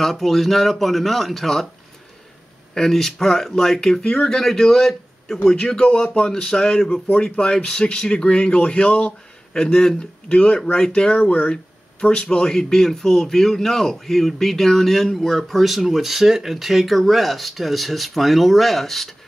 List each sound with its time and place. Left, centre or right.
0.0 s speech: centre
2.7 s speech: centre
5.6 s speech: centre